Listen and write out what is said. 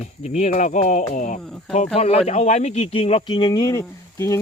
อย่างนี้เราก็เอาออกพอเราจะเอาไว้ไม่กี่กิ่งเรากิ่งอย่างนี้นี่กิ่งอย่าง